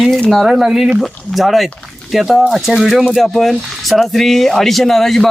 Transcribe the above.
नारळ लागलेली झाडं आहेत ते आता आजच्या व्हिडिओमध्ये आपण सरासरी 250 नारळाची बाग.